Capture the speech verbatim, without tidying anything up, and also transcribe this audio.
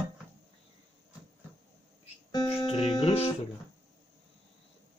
Три игры, что ли?